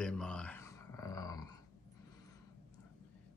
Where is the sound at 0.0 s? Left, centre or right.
Centre.